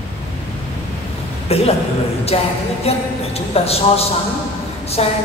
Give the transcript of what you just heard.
Đấy là người cha thứ nhất để chúng ta so sánh sang.